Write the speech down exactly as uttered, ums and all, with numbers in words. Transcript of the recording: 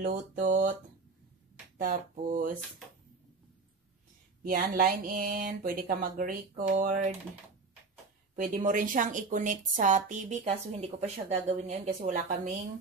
Bluetooth. Tapos, yan, line in. Pwede ka mag-record. Pwede mo rin siyang i-connect sa T V. Kaso hindi ko pa siya gagawin ngayon kasi wala kaming